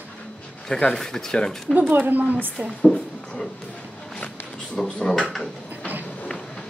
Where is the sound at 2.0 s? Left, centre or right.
Right.